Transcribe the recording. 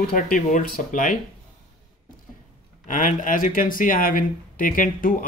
230 volt supply, and as you can see, I have taken two